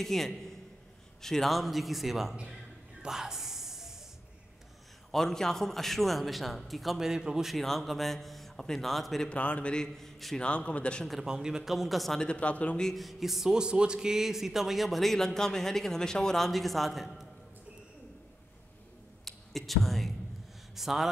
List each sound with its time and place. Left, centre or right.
0.0 s a man's voice: centre
3.1 s music: centre
5.1 s speech: centre
7.1 s a man's voice: centre
7.4 s speech: centre
9.3 s a man's voice: left
9.9 s a man's voice: centre
10.4 s a man's voice: left
11.2 s speech: centre
12.2 s a man's voice: left
12.9 s speech: centre
19.2 s a sound: centre
20.7 s speech: centre